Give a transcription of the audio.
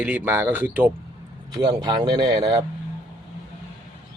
รีบมาก็คือจบเครื่องพังแน่ๆนะครับ